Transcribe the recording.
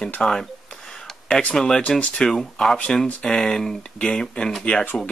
Time. X-Men Legends 2 options and game and the actual